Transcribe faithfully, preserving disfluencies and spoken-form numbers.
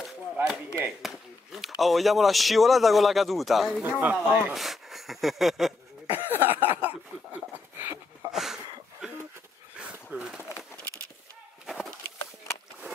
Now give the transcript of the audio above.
Vai, Michele. Oh, vogliamo la scivolata con la caduta. Dai, vediamo un po'.